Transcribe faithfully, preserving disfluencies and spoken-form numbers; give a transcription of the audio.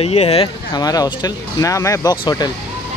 ये है हमारा हॉस्टल, नाम है बॉक्स होटल।